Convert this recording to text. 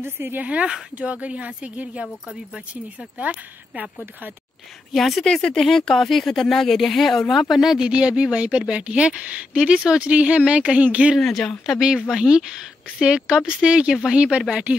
Area है ना, जो अगर यहाँ से गिर गया वो कभी बच ही नहीं सकता है। मैं आपको दिखाती हूँ, यहाँ से देख सकते हैं काफ़ी ख़तरनाक एरिया है। और वहाँ पर ना दीदी अभी वहीं पर बैठी है। दीदी सोच रही है मैं कहीं गिर ना जाऊँ, तभी वहीं से कब से ये वहीं पर बैठी।